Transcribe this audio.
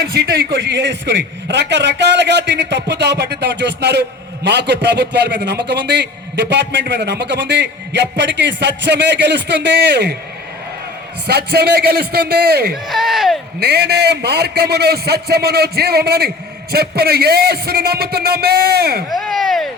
Sheet ఇంకో వేసుకుని రకరకాలుగా దీన్ని తప్పుదోవ పట్టిద్దామని చూస్తున్నారు. మాకు ప్రభుత్వాల మీద నమ్మకం ఉంది, డిపార్ట్మెంట్ మీద నమ్మకం ఉంది. ఎప్పటికీ సత్యమే గెలుస్తుంది, సత్యమే గెలుస్తుంది. నేనే మార్గమును సత్యమును జీవమునని చెప్పిన యేసును నమ్ముతున్నామే.